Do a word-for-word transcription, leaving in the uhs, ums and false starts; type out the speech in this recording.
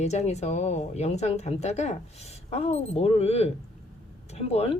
매장에서 영상 담다가 아우 뭐를 한번.